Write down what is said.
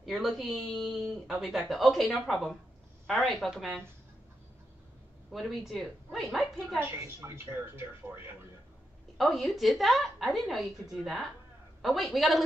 You're looking. I'll be back though. Okay, no problem. All right, Buckaman. What do we do? Wait, my pickaxe. I changed my character for you. Oh, you did that? I didn't know you could do that. Oh, wait, we gotta